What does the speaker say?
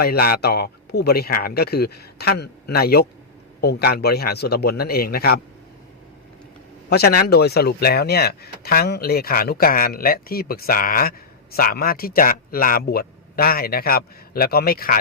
ไปลาต่อผู้บริหารก็คือท่านนายก องค์การบริหารส่วนตำบลนั่นเองนะครับ เพราะฉะนั้นโดยสรุปแล้วเนี่ยทั้งเลขานุการและที่ปรึกษาสามารถที่จะลาบวชได้นะครับ แล้วก็ไม่ขาด